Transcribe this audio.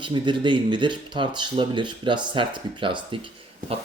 Midir değil midir tartışılabilir. Biraz sert bir plastik.